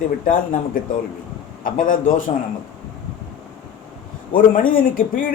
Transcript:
விட்டால் நமக்கு தோல்வி. அப்பதான் தோஷம் நமக்கு. ஒரு மனிதனுக்கு பீடை.